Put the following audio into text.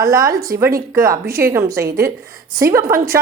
பாலால் சிவனுக்கு அபிஷேகம் செய்து சிவ.